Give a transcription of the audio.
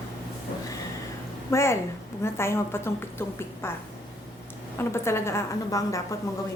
Well, huwag na tayo magpatumpik-tumpik pa. Ano ba ang dapat mong gawin?